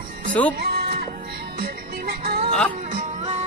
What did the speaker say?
Soup? Ah?